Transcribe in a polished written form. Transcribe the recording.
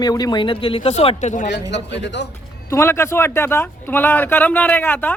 एवढी मेहनत केली, कसं वाटतं तुम्हाला? तुम्हाला कसं वाटतं आता? तुम्हाला करमणार आहे का आता?